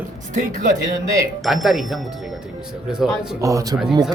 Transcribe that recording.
스테이크가 되는데 10,000달러 이상부터 저희가 드리고 있어요. 그래서 아이고. 아, 저 못 지금 아직.